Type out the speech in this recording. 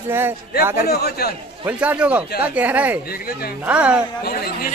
जो है आकर फुल चार्ज होगा, क्या कह रहा है ना।